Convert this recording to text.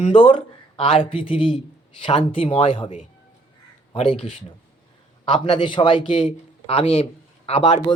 সুন্দর আর পৃথিবী শান্তিময় হবে। হরে কৃষ্ণ। আপনাদের সবাইকে আমি আবার।